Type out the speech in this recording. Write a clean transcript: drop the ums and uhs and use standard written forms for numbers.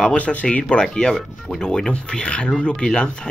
Vamos a seguir por aquí, a ver. Bueno, fijaros lo que lanza.